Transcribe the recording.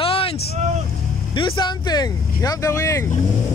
Launch! Do something! You have the wing.